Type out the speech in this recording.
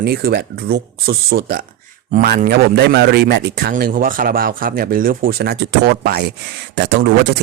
นี่คือแบบรุกสุดๆอ่ะ มันครับผมได้มา rematch อีกครั้งหนึ่งเพราะว่าคาราบาวครับเนี่ยเป็นลิเวอร์พูลชนะจุดโทษไป แต่ต้องดูว่าจะถึง